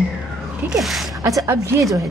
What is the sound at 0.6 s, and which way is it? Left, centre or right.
Speech, centre.